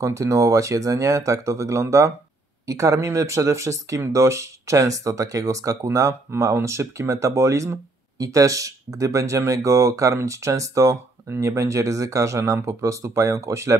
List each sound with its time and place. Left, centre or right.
0.0 s speech: right